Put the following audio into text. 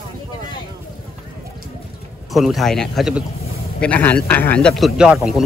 คนอุทัยเนี่ยเขาจะเป็นอาหารแบบสุดยอดของคน